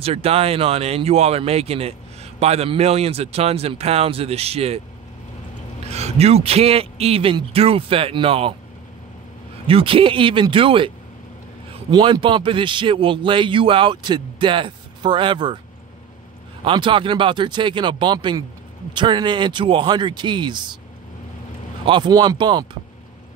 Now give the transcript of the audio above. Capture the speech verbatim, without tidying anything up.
Are dying on it, and you all are making it by the millions of tons and pounds of this shit. You can't even do fentanyl. You can't even do it. One bump of this shit will lay you out to death forever. I'm talking about they're taking a bump and turning it into a hundred keys off one bump.